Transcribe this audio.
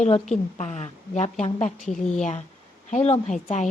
ลดกลิ่นปาก ยับยั้งแบคทีเรีย ให้ลมหายใจ